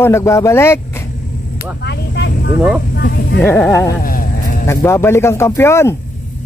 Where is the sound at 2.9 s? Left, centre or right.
Left.